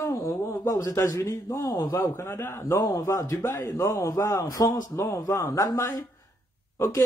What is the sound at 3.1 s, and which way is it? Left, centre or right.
Speech, left.